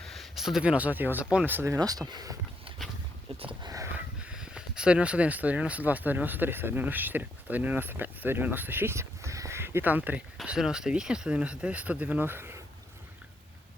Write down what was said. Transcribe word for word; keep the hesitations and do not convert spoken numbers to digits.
сто дев'яносто, от я його запомнив, сто дев'яносто. сто дев'яносто один, сто дев'яносто два, сто дев'яносто три, сто дев'яносто чотири, сто дев'яносто п'ять, сто дев'яносто шість. І там три. сто дев'яносто вісім, сто дев'яносто дев'ять, сто дев'яносто.